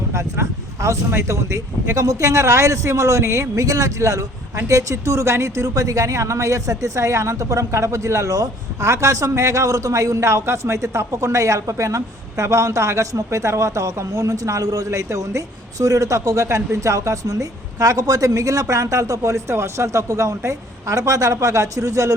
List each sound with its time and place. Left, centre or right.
0.1 s speech: right
5.6 s speech: right
14.8 s speech: right